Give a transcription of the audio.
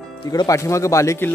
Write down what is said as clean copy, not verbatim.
इकडं पाठीमागं बालेकिल्ला.